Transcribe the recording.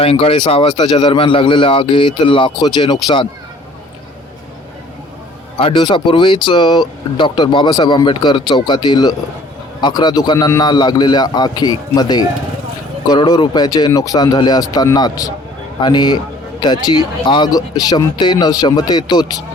सायंकाळी 6 वाजताच्या दरम्यान लागलेल्या आगीत लाखोचे नुकसान. 8 दिवसापूर्वीच डॉक्टर बाबासाहेब आंबेडकर चौकातील 11 दुकानांना लागलेल्या आगीमध्ये करोडो रुपयाचे नुकसान झाले असतानाच आणि त्याची आग शमते न शमते तोच.